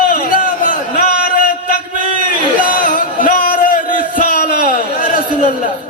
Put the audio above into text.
জিন্দাবাদ। নারে তাকবীর, নারে রিসালাত। ইয়া রাসূলুল্লাহ।